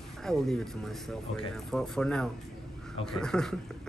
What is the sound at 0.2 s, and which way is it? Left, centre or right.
Speech, centre.